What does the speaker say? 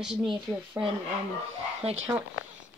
Message me if you're a friend on my account.